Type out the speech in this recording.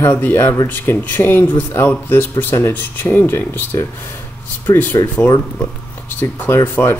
How the average can change without this percentage changing. It's pretty straightforward, but just to clarify it.